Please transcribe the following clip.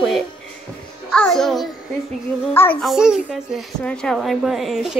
Quit. So this video, I want you guys to smash that like button and share.